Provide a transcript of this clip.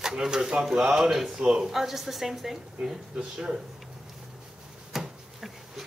Remember, talk loud and slow. Oh, just the same thing? Mm-hmm. Just share it. Okay.